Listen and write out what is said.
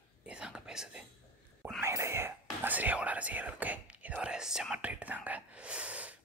இதாங்க பேசுது. உண்மையிலேயே நஸ்ரியாவோட ரசிகர்களுக்கு இது ஒரு செம ட்ரீட் தாங்க.